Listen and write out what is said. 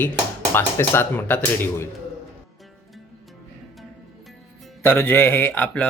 5 ते 7 मिनिटात रेडी होईल. तर जे हे आपलं.